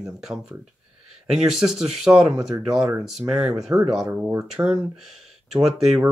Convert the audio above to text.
Them comfort. And your sister Sodom with her daughter and Samaria with her daughter will return to what they were.